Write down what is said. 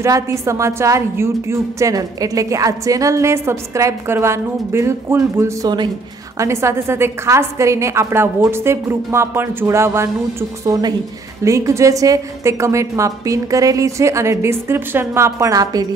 ગુજરાતી સમાચાર YouTube channel, એટલે કે આ ચેનલને સબસ્ક્રાઇબ કરવાનું બિલકુલ ભૂલશો નહીં અને સાથે સાથે ખાસ કરીને આપણા વોટ્સએપ ગ્રુપમાં પણ જોડાવાનું ચૂકશો નહીં. લિંક જે છે તે કમેન્ટમાં પિન કરેલી છે અને ડિસ્ક્રિપ્શનમાં પણ આપેલી.